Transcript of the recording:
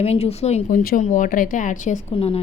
Lemon జ్యూస్లో ఇంకొంచెం water అయితే add చేసుకున్నాను.